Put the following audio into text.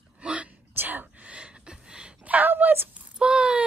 1, 2. That was fun.